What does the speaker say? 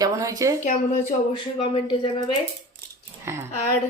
কেমন হয়েছে? কেমন হয়েছে অবশ্যই কমেন্টে জানাবে। হ্যাঁ। আর।